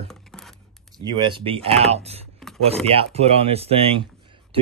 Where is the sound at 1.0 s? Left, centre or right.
Centre.